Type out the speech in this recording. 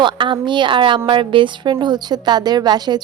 তো আমি আর আমার বেস্ট ফ্রেন্ড হচ্ছে তাদের বাসায়।